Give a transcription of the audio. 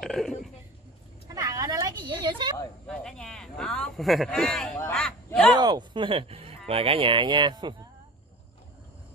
Cái nào ở đây lấy cái dĩa giữa xíu. Mời cả nhà. 1 2 3 vô. Mời cả nhà nha.